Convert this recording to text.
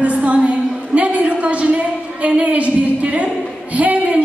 Kurdistanê ne dîroka jinê ê neyê ji bîr kirin, hêmên.